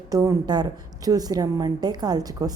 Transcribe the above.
ఉంటారు. చూసి రమ్మంటే కాల్చుకొ.